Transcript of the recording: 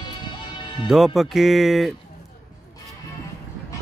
Dopo che.